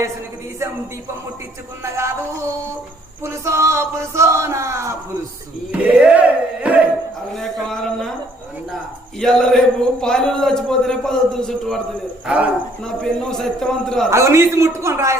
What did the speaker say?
యేసునికి తీసాం దీపం ముట్టించుకున్న కాదు. పులుసో పులుసో నా పులుసు. అవునే కుమారన్న, ఇవాళ రేపు పాలు చచ్చిపోతేనే పదొద్దులు చుట్టూ పడతలేరు. నా పెన్ను సత్యవంతురాలు. అగో నీతి ముట్టుకొని రా.